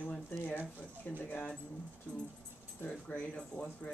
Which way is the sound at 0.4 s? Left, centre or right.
Left.